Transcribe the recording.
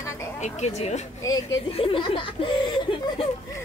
1 KG हो। 1 KG.